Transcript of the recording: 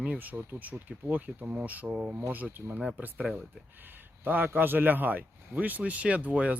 Що тут шутки плохі, тому що можуть мене пристрелити. Та каже: "Лягай". Вийшли ще двоє.